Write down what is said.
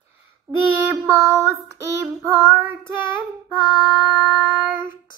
The most important part.